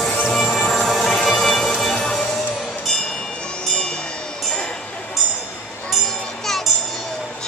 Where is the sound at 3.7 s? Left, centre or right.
Centre.